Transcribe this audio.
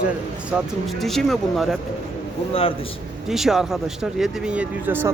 Satılmış. Dişi mi bunlar hep? Bunlar dişi. Dişi arkadaşlar. 7700'e.